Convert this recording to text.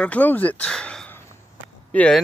Close it. Yeah.